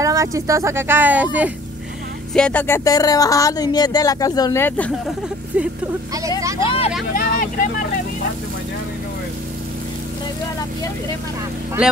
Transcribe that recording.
Lo más chistoso que acaba de decir. Siento que estoy rebajando y ni es de la calzoneta. Alexandra, mira, crema reviva. Reviva la piel, crema. Le